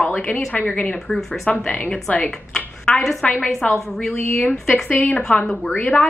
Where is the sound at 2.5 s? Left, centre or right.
Centre.